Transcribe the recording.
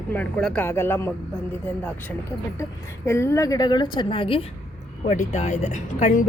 ಮಾಡ್ಕೊಳ್ಳೋಕ್ಕಾಗಲ್ಲ ಮೊಗ್ಗು ಬಂದಿದೆ ಅಂದ ಕ್ಷಣಕ್ಕೆ. ಬಟ್ ಎಲ್ಲ ಗಿಡಗಳು ಚೆನ್ನಾಗಿ ಒಡಿತಾ ಇದೆ. ಕಣ್ಣು.